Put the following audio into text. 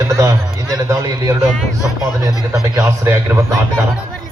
ತಂಡದ ಹಿಂದಿನ ದಾಳಿಯಲ್ಲಿ 2 ಅಂಕ ಸಂಪಾದನೆಯೊಂದಿಗೆ ತಂಡಕ್ಕೆ ಆಸರೆಯಾಗಿರುವಂತಹ ಆಟಗಾರ.